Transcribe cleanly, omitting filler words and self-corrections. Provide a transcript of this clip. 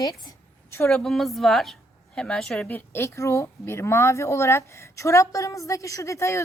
Evet, çorabımız var. Hemen şöyle bir ekru, bir mavi olarak. Çoraplarımızdaki şu detayı.